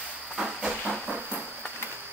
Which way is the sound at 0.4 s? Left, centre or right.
Centre.